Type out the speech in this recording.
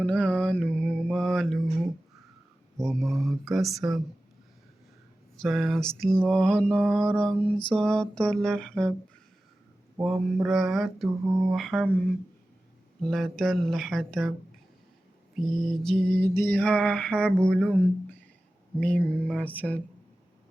عنه ماله وما كسب. سيصلى نارا ذات لهب وامرأته حمالة الحطب في جيدها حبل من مسد.